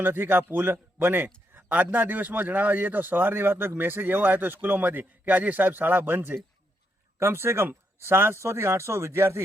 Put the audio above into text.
નથી કે આ પુલ બને. આજના દિવસમાં જણાવવા જઈએ તો સવારની વાતનો એક મેસેજ એવો આવ્યો હતો સ્કૂલોમાંથી કે આજે સાહેબ શાળા બંધ છે. કમસે કમ 700થી 800 વિદ્યાર્થી.